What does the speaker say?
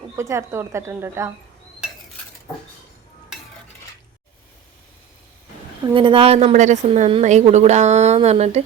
ഉപ്പ് ചേർത്ത് കൊടുത്തിട്ടുണ്ട് കേട്ടോ. അങ്ങനെ ദാ നമ്മുടെ രസം നന്നായി കുടുകുടാന്ന് പറഞ്ഞിട്ട്.